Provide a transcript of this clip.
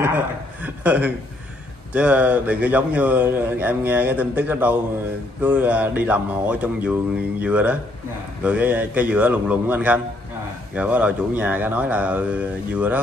Chứ đừng có giống như em nghe cái tin tức ở đâu cứ đi làm hộ trong vườn dừa đó. Rồi cái dừa lùng lùng của anh Khanh. Rồi bắt đầu chủ nhà ra nói là dừa đó.